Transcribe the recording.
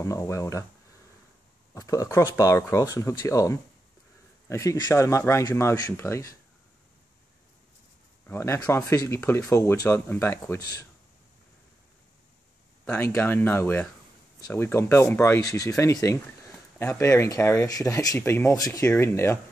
I'm not a welder. I've put a crossbar across and hooked it on. And if you can show them up range of motion, please. Right, now try and physically pull it forwards and backwards. That ain't going nowhere. So we've gone belt and braces. If anything, our bearing carrier should actually be more secure in there.